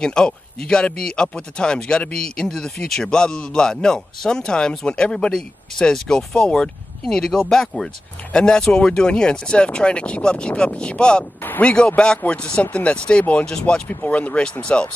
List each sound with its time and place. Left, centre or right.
0.0 s a man's voice: centre
13.8 s speech: left